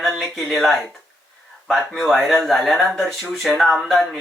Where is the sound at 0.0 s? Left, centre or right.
Centre.